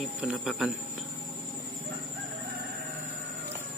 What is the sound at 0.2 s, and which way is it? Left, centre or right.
Speech, centre.